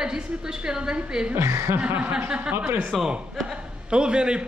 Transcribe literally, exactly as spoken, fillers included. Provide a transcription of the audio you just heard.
E tô esperando o R P, viu? A pressão. Estamos vendo aí.